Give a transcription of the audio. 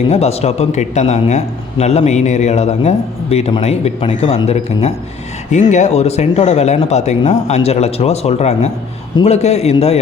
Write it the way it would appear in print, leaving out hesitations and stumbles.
Bus ஸ்டாப்பும் கிட்ட தாங்க. நல்ல மெயின் ஏரியாவில் தாங்க வீட்டு மனை விற்பனைக்கு வந்திருக்குங்க. இங்கே ஒரு சென்ட்டோட விலைன்னு பார்த்தீங்கன்னா 5.5 லட்ச ரூபா சொல்கிறாங்க. உங்களுக்கு இந்த